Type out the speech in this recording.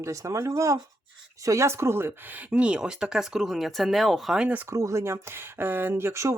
Десь намалював. Все, я скруглив. Ні, ось таке скруглення — це не охайне скруглення. Якщо у